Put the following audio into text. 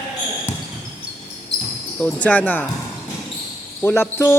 To Jana. Pull up two.